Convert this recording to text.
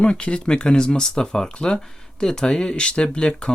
Bunun kilit mekanizması da farklı. Detayı işte Black.